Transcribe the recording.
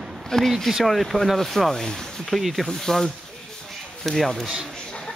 And he decided to put another throw in, completely different throw to the others.